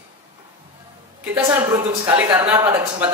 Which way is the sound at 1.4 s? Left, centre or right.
Centre.